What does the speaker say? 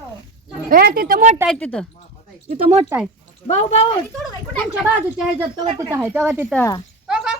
ए, तिथं मोठं आहे, तिथं तिथं मोठं आहे. भाऊ, भाऊ, तुमच्या बाजूच्या ह्याच्यात तेव्हा तिथं आहे, तेव्हा तिथं.